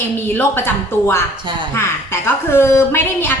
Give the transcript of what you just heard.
องมีโรคประจำตัว ใช่ ค่ะ แต่ก็คือไม่ได้มีอา